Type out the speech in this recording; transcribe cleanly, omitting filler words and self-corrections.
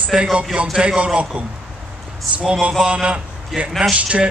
2005 roku sformowano 15.